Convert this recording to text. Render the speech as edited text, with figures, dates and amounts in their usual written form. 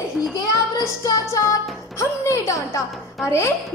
ही गया भ्रष्टाचार। हमने डांटा, अरे।